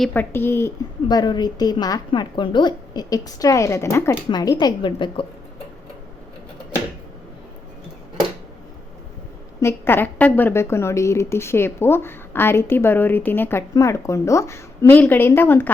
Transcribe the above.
ಈ ಪಟ್ಟಿ ಬರೋ ರೀತಿ ಮಾರ್ಕ್ ಮಾಡಿಕೊಂಡು ಎಕ್ಸ್ಟ್ರಾ ಇರೋದನ್ನು ಕಟ್ ಮಾಡಿ ತೆಗೆದ್ಬಿಡಬೇಕು. ನೆಕ್ ಕರೆಕ್ಟಾಗಿ ಬರಬೇಕು ನೋಡಿ, ಈ ರೀತಿ ಶೇಪು ಆ ರೀತಿ ಬರೋ ರೀತಿಯೇ ಕಟ್ ಮಾಡಿಕೊಂಡು ಮೇಲ್ಗಡೆಯಿಂದ ಒಂದು.